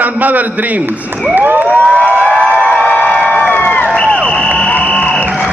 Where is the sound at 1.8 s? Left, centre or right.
Left.